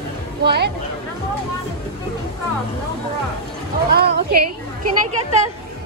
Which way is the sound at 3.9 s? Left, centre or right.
Right.